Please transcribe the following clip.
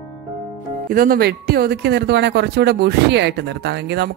ഇതൊന്ന് വെട്ടി ഒതുക്കി നിർത്തുവാണെങ്കിൽ കുറച്ചുകൂടെ ബുഷിയായിട്ട് നിർത്താമെങ്കിൽ നമുക്ക്.